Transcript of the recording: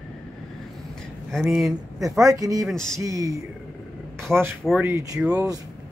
I mean, if I can even see plus 40 joules.